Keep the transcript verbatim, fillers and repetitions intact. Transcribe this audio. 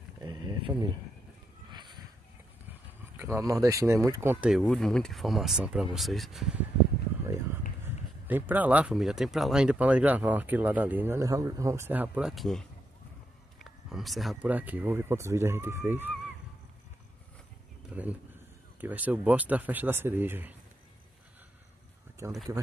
É, família. O canal Nordestino é muito conteúdo, muita informação pra vocês. Aí, ó. Tem pra lá, família. Tem pra lá ainda pra nós gravar aquele lado ali. Nós vamos, vamos encerrar por aqui, hein? Vamos encerrar por aqui. Vamos ver quantos vídeos a gente fez. Tá vendo? Aqui vai ser o boss da festa da cereja. Aqui é onde é que vai.